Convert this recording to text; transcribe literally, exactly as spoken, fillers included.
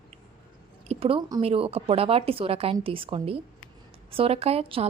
ఇప్పుడు మీరు ఒక పొడవాటి సొరకాయని తీసుకోండి. సొరకాయ చాలా.